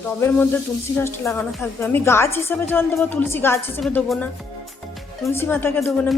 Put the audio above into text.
টবের মধ্যে তুলসী গাছটা লাগানো থাকবে। আমি গাছ হিসেবে জল দেবো, তুলসী গাছ হিসেবে দেবো না, তুলসী মাতাকে দেবো না।